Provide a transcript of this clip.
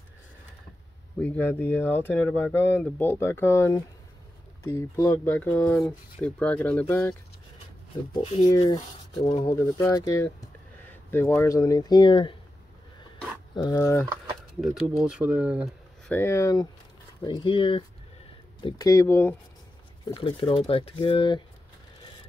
We got the alternator back on, the bolt back on, the plug back on, the bracket on the back, the bolt here, the one holding the bracket, the wires underneath here, the two bolts for the fan right here, the cable. We clicked it all back together.